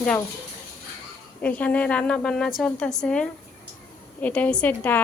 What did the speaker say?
যাও। এখানে রান্না বান্না চলতেছে। এটা হচ্ছে।